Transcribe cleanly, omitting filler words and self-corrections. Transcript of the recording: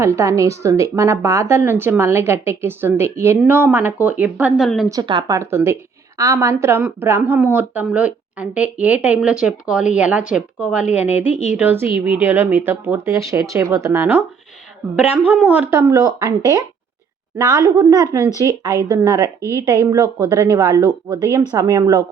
ఫలితాన్ని ఇస్తుంది. మన బాధల నుంచి మనల్ని గట్టెక్కిస్తుంది. ఎన్నో మనకు ఇబ్బందుల నుంచి కాపాడుతుంది. ఆ మంత్రం బ్రహ్మ ముహూర్తంలో అంటే ఏ టైంలో చెప్పుకోవాలి, ఎలా చెప్పుకోవాలి అనేది ఈరోజు ఈ వీడియోలో మీతో పూర్తిగా షేర్ చేయబోతున్నాను. బ్రహ్మ ముహూర్తంలో అంటే 4:30 నుంచి 5:30 ఈ టైంలో కుదరని వాళ్ళు ఉదయం సమయంలో.